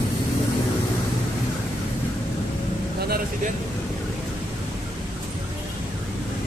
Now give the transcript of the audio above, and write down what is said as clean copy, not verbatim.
Sana Residen.